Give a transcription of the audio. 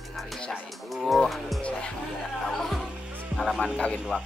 Alisa itu saya kawin, pengalaman kawin dua.